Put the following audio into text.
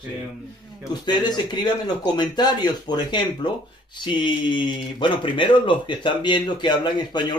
Ustedes escríbanme en los comentarios, por ejemplo, si, bueno, primero los que están viendo que hablan español.